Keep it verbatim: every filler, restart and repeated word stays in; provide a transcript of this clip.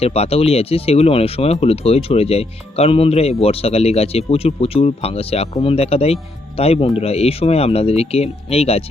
পাতাগুলি আছে সেগুলো অনেক সময় হলুদ হয়ে ঝরে যায়। কারণ বন্ধুরা, এই বর্ষাকালে গাছে প্রচুর প্রচুর ফাঙ্গাসের আক্রমণ দেখা দেয়। তাই বন্ধুরা, এই সময় আপনাদেরকে এই গাছে।